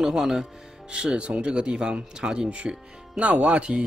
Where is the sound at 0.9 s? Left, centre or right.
Centre.